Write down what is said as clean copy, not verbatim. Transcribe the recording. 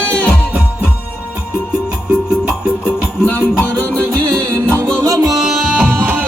नामकरण ये नवमा.